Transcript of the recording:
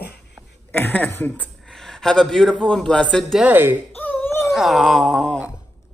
And have a beautiful and blessed day. Aww.